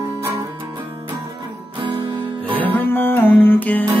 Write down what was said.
Every morning.